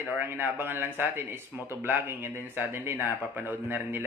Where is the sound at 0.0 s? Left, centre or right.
Right.